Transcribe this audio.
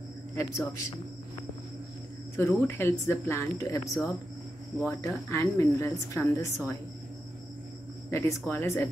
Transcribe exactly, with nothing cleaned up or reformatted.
Absorption. So root helps the plant to absorb water and minerals from the soil. That is called as